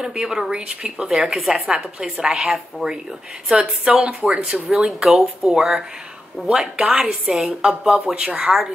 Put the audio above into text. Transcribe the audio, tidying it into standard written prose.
Going to be able to reach people there because that's not the place that I have for you. So it's so important to really go for what God is saying above what your heart